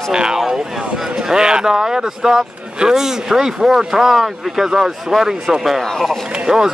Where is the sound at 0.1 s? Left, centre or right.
Centre.